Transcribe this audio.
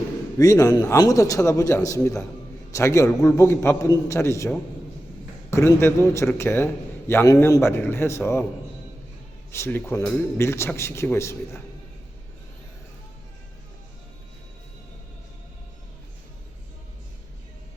위는 아무도 쳐다보지 않습니다. 자기 얼굴 보기 바쁜 자리죠. 그런데도 저렇게 양면발이를 해서 실리콘을 밀착시키고 있습니다.